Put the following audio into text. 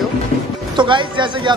तो गाइस जैसे कि आप